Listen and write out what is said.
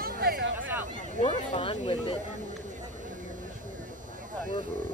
We're fine with it. We're